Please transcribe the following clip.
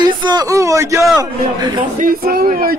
Ils sont où, mon gars? Ils sont où, mon